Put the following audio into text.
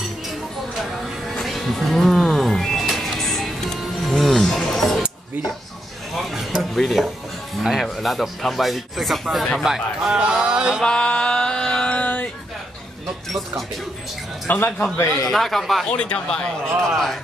Video. Video. I have a lot of kanpai. Kanpai. Kanpai. Not kanpai. Oh, not kanpai. Not kanpai. Only kanpai.